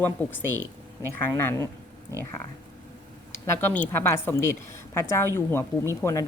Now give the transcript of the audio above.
ร่วมปลุกเสกในครั้งนั้นนี่ค่ะ แล้วก็มีพระบาทสมเด็จพระเจ้าอยู่หัวภูมิพลอ